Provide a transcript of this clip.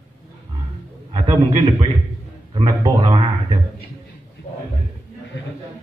Nah, atau mungkin lebih, karena kebo lah mahal aja.